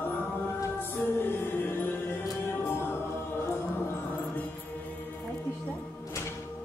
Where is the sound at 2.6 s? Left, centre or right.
Left.